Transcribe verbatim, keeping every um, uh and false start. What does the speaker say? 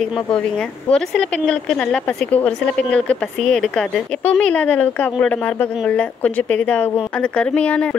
அதிகமாக போவீங்க. ஒரு சில பெண்களுக்கு நல்லா பசிக்கும், ஒரு சில பெண்களுக்கு பசியே எடுக்காது. எப்பவுமே இல்லாத அளவுக்கு அவங்களோட மார்பகங்களில் கொஞ்சம் பெரிதாகவும் அந்த கருமையான.